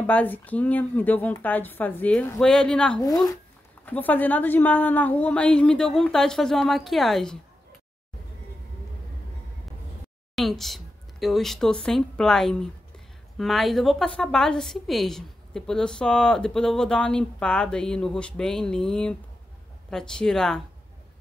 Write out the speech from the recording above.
Basiquinha, me deu vontade de fazer. Vou ir ali na rua, não vou fazer nada demais lá na rua, mas me deu vontade de fazer uma maquiagem. Gente, eu estou sem prime, mas eu vou passar a base assim mesmo. Depois eu vou dar uma limpada aí no rosto bem limpo, pra tirar.